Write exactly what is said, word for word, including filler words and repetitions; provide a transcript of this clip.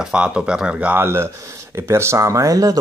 Fatto per Nergal e per Samael.